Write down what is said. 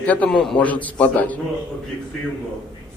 К этому может спадать. Все одно об'єктивно.